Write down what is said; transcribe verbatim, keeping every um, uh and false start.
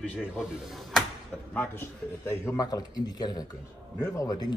P C hout. Dat maakt dus dat je heel makkelijk in die caravan kunt. Nu wel wat dingen.